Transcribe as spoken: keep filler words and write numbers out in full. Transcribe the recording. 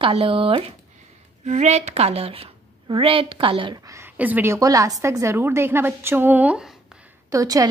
Colour, red colour, red colour. इस video को last तक ज़रूर देखना बच्चों। तो चलिए।